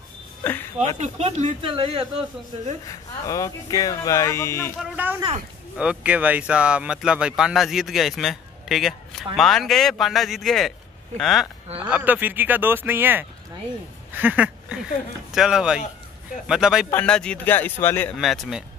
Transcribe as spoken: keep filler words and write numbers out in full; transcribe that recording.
और तो खुद नीचे लई है तो सुन। ओके भाई, ऊपर उड़ाओ ना। ओके भाई साहब, मतलब भाई पांडा जीत गया इसमें, ठीक है, मान गए, पांडा जीत गए। हाँ, अब तो फिरकी का दोस्त नहीं है। नहीं। चलो भाई, मतलब भाई पांडा जीत गया इस वाले मैच में।